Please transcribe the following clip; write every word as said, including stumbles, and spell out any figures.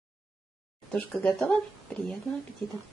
Тушка готова. Приятного аппетита!